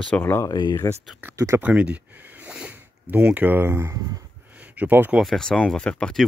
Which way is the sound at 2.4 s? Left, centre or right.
Right.